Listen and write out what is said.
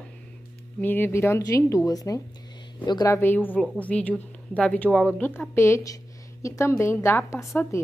Me virando de em duas, né? Eu gravei o vídeo da videoaula do tapete e também da passadeira.